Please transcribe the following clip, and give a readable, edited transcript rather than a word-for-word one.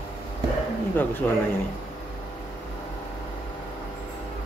Ini bagus warnanya nih.